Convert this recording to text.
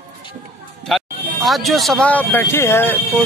आज जो सभा बैठी है तो।